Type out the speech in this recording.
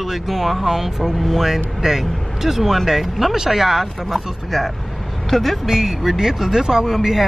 Going home for one day. Just one day. Let me show y'all stuff my sister got. Cause this be ridiculous. This why we don't be having.